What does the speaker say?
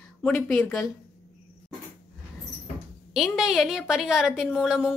முடிப்பீர்கள். இந்த எளிய பரிகாரத்தின் மூலம்.